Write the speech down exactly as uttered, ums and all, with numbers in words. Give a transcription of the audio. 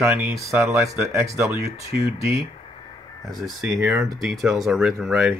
Chinese satellites, the X W two D. As you see here, the details are written right